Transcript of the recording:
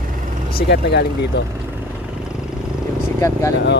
Sikat na galing dito. Yung sikat galing. Oo.